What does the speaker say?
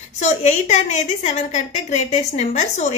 So 8 అనేది 7 కంటే greatest number. So